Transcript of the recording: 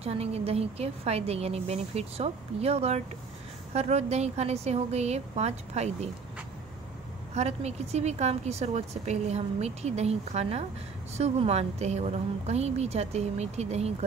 जानेंगे दही के फ़ायदे यानी benefits of yogurt. हर रोज़ दही खाने से हो गए ये 5 फायदे। भारत में किसी भी काम की शुरुआत से पहले हम मीठी दही खाना शुभ मानते हैं और हम कहीं भी जाते हैं मीठी दही।